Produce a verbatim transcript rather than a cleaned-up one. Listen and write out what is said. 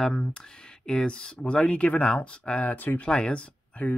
Um, is was only given out uh, to players who